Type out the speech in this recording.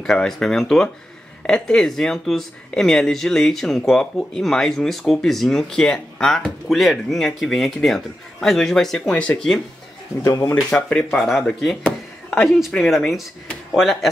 Nunca experimentou. É 300 ml de leite num copo e mais um scoopzinho que é a colherinha que vem aqui dentro. Mas hoje vai ser com esse aqui, então vamos deixar preparado aqui. A gente primeiramente, olha.